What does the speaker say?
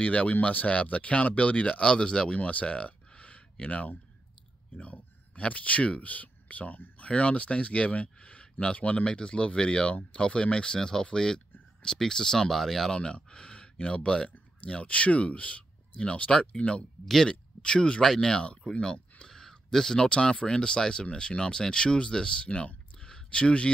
That we must have, the accountability to others that we must have, you know, have to choose. So here on this Thanksgiving, I just wanted to make this little video. Hopefully it makes sense. Hopefully it speaks to somebody. I don't know, but, choose, start, get it. Choose right now. This is no time for indecisiveness. You know what I'm saying? Choose this, choose ye.